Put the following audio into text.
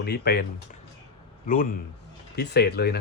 นี้เป็น รุ่นพิเศษเลยนะ